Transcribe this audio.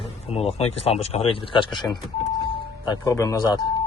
Помилок. Ну, якась лампочка горить, підкачка шин. Так, пробуємо назад.